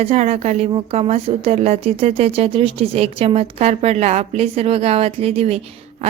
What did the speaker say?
झाडाखाली मुक्कामास उतरला. तिथं त्याच्या दृष्टीस एक चमत्कार पडला. आपले सर्व गावातले दिवे.